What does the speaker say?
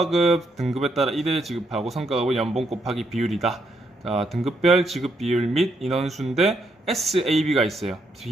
성과급 등급에 따라 1회 지급하고 성과급은 연봉 곱하기 비율이다. 자, 등급별 지급 비율 및 인원수인데 SAB가 있어요.